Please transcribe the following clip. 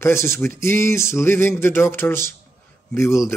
Passes with ease, leaving the doctors bewildered.